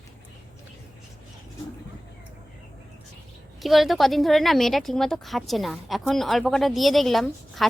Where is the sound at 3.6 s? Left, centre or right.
Centre.